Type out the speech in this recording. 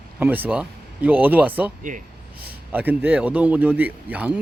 한번 있어봐. 이거 얻어왔어? 예. 아, 근데 얻어온 건 좋은데 양.